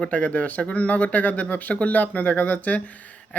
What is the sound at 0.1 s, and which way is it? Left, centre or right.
Speech, left.